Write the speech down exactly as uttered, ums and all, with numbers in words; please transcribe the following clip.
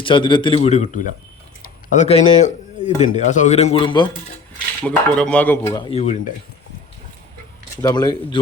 ചതുരത്തിൽ വീട് കിട്ടൂല. അതൊക്കെ അതിന് ഇതുണ്ട്. ആ സൗകര്യം കൂടുമ്പോൾ നമുക്ക് പുറം ഭാഗം പോകാം ഈ വീടിന്റെ. ഇത് നമ്മൾ.